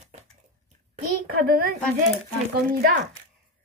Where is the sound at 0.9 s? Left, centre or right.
Right.